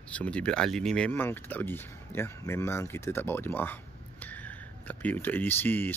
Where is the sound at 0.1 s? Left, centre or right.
Centre.